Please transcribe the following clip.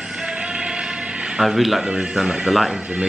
I really like the way they've done that. The lighting's amazing.